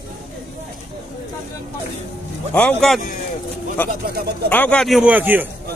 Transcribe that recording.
Olha o gado. Olha o gadinho bom aqui, ó.